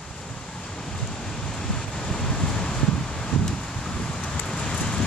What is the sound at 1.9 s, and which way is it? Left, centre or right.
Wind, centre.